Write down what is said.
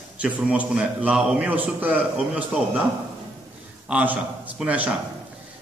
Ce frumos spune. La 1100, 1108, da? Așa. Spune așa.